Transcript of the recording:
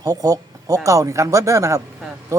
66 69นี่กันเบิดเด้อนะครับ ค่ะ ตัว